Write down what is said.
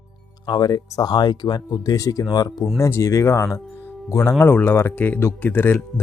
അവരെ സഹായിക്കുവാൻ ഉദ്ദേശിക്കുന്നവർ പുണ്യജീവികളാണ്. ഗുണങ്ങളുള്ളവർക്കേ ദുഃഖിതരിൽ.